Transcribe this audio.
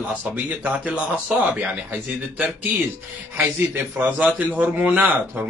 العصبية تاعت الأعصاب، يعني حيزيد التركيز، حيزيد إفرازات الهرمونات.